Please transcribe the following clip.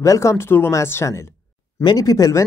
Welcome to TurboMath channel. Many people when